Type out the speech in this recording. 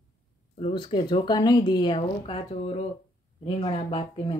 और उसके झोंका नहीं दिया वो काचो और रींगणा बाकी में।